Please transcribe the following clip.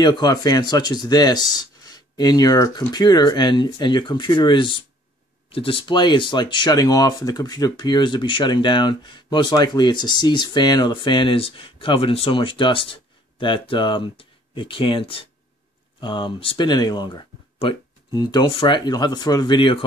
Videocard fan such as this in your computer, and your computer is, the display is like shutting off and the computer appears to be shutting down, most likely it's a seized fan, or the fan is covered in so much dust that it can't spin any longer. But don't fret, you don't have to throw the video card.